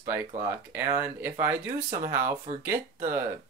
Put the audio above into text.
Bikelock. And if I do somehow forget the